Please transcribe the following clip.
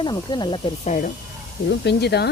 நமக்கு நல்லா பெருசாகிடும். இதுவும் பிஞ்சு தான்.